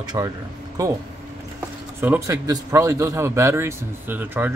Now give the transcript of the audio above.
Charger. Cool. So it looks like this probably does have a battery since there's a charger.